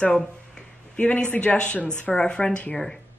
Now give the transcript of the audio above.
So if you have any suggestions for our friend here,